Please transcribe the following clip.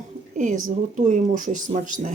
і зготуємо щось смачне.